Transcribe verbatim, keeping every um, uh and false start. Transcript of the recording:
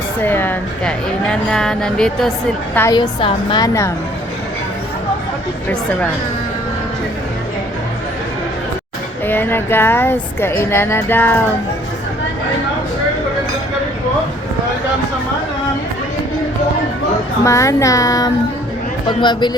Ayan, kainan na. Nandito si- tayo sa Manam Restaurant. Ayan na guys, kainan na daw. Welcome sa Manam. Manam. Pag mabilis.